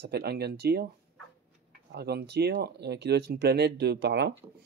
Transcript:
S'appelle Angantyr, qui doit être une planète de par là.